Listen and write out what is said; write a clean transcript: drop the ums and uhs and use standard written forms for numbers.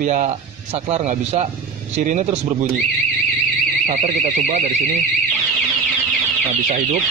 Via saklar nggak bisa, sirine terus berbunyi. Starter kita coba dari sini, nggak bisa hidup.